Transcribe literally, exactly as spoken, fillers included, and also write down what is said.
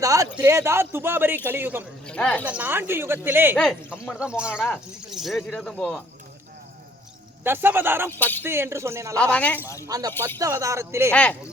திரேதா, துபாபரி, கலியுகம், இந்த நான்கு யுகத்திலே கம்மன் தான் போங்கடா, பேசிட்டே தான் போவான். தசவதாரம் பத்து என்று சொன்னேன். ஆமாங்க. அந்த பத்து அவதாரத்திலே.